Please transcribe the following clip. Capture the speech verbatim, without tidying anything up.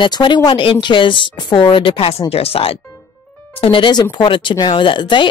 twenty-one inches for the passenger side. And it is important to know that they